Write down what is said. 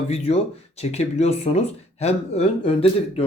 Video çekebiliyorsunuz. Hem önde de.